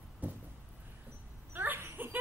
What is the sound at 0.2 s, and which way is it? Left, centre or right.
Vehicle, right.